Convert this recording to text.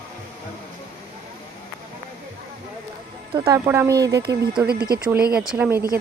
তো তারপর আমি এদিকে ভিতরের দিকে চলে গেছিলাম। এদিকে।